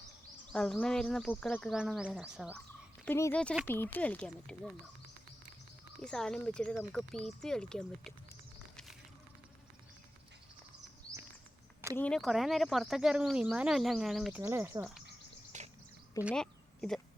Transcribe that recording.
വളർന്നു വരുന്ന പൂക്കളൊക്കെ കാണാൻ നല്ല രസമാണ്. പിന്നെ ഇത് വെച്ചിട്ട് പീപ്പി കളിക്കാൻ പറ്റും. ഇത് കണ്ടോ, ഈ സാധനം വെച്ചിട്ട് നമുക്ക് പീപ്പി കളിക്കാൻ പറ്റും. പിന്നെ ഇങ്ങനെ കുറേ നേരം പുറത്തൊക്കെ ഇറങ്ങുമ്പോൾ വിമാനമെല്ലാം കാണാൻ പറ്റും, നല്ല രസമാണ്. പിന്നെ ഇത്.